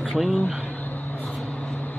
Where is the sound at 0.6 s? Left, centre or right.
Left.